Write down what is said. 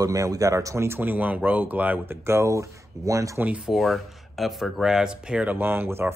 Man, we got our 2021 Road Glide with the gold 124 up for grabs, paired along with our